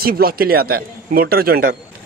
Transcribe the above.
इसी ब्लॉक के लिए आता है मोटर जॉइंटर।